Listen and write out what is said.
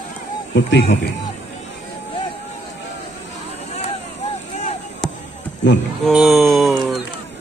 করতেই হবে। গোল। গোল।